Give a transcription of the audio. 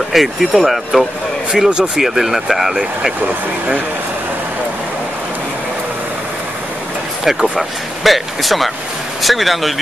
È intitolato Filosofia del Natale, eccolo qui. Ecco fatto. Beh, insomma, seguitando il